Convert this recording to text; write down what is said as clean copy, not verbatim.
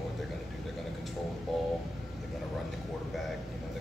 What they're going to do. They're going to control the ball. They're going to run the quarterback. You know, they're